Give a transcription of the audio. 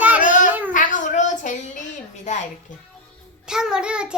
탕후루 젤리입니다. 이렇게. 탕후루.